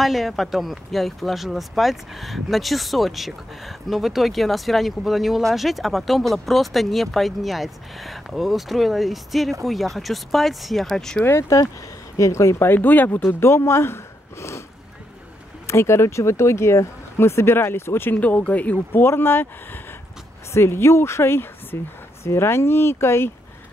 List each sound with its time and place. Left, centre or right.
0.0 s speech: centre
11.2 s speech: left
12.6 s speech: left
13.4 s speech: left
15.6 s speech: left
18.1 s speech: left
19.0 s speech: left
20.5 s speech: left